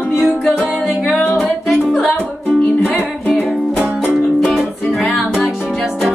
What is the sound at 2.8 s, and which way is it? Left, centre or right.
Music, left.